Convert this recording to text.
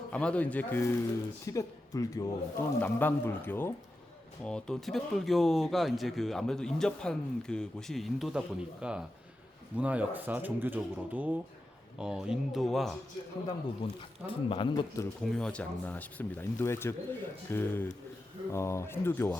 아마도 이제 그 티베트 불교 또는 남방 불교, 또 티베트 불교가 이제 그 아무래도 인접한 그 곳이 인도다 보니까 문화, 역사, 종교적으로도 인도와 상당 부분 같은 많은 것들을 공유하지 않나 싶습니다. 인도의 즉 그 힌두교와.